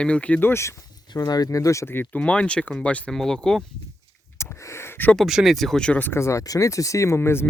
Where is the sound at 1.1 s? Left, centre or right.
Left.